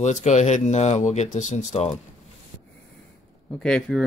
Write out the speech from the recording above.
Let's go ahead and we'll get this installed. Okay, if you